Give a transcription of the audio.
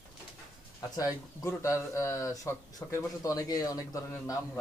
আচ্ছা, এই গরুটার শখের বশত অনেকে অনেক ধরনের নাম।